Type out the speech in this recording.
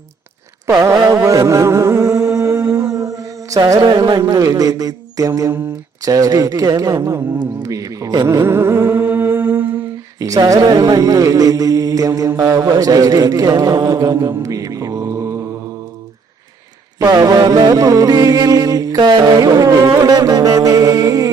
പാവനം ചരണങ്ങൾ നിത്യം ചരിക്കണം വിഭോ. ചരണങ്ങൾ നിത്യം അവചരിക്കണം വിഭോ. പവനപുരിയിൽ കനിവോടെന്നെ നീ.